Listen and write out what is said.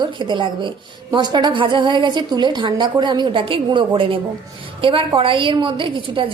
খেতে লাগবে। মশলাটা ভাজা হয়ে গেছে, তুলে ঠান্ডা করে আমি ওটাকে গুঁড়ো করে নেব। এবার কড়াইয়ের মধ্যে কিছুটা